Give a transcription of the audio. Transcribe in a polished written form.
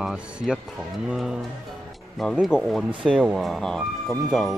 試一桶啦。嗱，呢個 on sale 啊嚇，咁就。